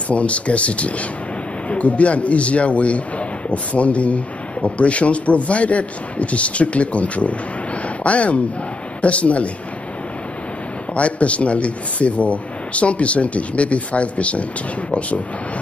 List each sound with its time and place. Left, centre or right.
0.1 s a man's voice: left
11.0 s a man's voice: left